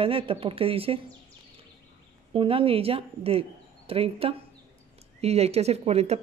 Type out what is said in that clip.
Neta, porque dice una anilla de 30 y hay que hacer 40.